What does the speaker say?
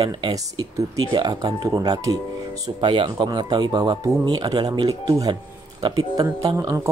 es itu tidak akan turun lagi, supaya engkau mengetahui bahwa bumi adalah milik Tuhan. Tapi tentang engkau